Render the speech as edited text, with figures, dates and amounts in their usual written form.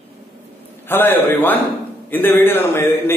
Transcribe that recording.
Hello everyone, இந்த வீடியோல நம்ம.